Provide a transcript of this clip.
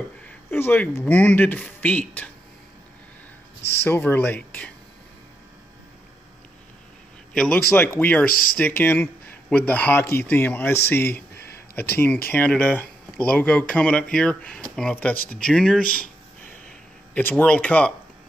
It's like wounded feet. Silver Lake. It looks like we are sticking with the hockey theme. I see a Team Canada logo coming up here. I don't know if that's the juniors. It's World Cup.